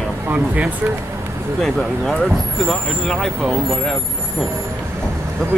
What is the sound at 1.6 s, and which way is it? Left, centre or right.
Speech, centre.